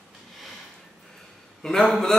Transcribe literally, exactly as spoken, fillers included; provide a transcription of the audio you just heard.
मैं आपको बता।